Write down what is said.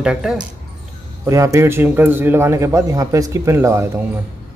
Contact है। और यहाँ पे हीट श्रिंक लगाने के बाद यहाँ पे इसकी पिन लगा देता हूँ मैं।